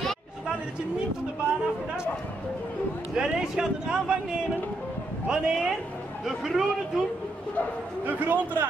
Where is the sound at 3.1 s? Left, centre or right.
Centre.